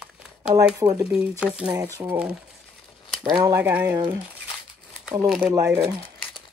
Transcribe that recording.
I like for it to be just natural. Brown like I am, a little bit lighter.